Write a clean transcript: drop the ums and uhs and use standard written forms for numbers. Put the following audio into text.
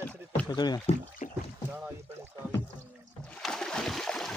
थोड़ी ना।